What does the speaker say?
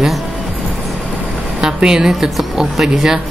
Ya. Tapi ini tetap OP guys ya.